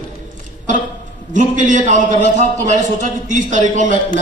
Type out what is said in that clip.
पर ग्रुप के लिए काम करना था, तो मैंने सोचा कि 30 तारीख को मैं।